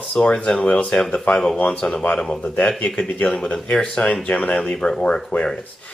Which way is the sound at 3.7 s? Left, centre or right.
Left.